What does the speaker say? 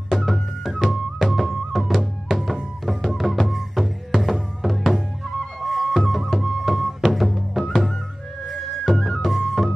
(no speech)